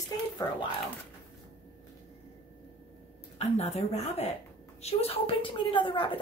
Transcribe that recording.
Stayed for a while. Another rabbit. She was hoping to meet another rabbit.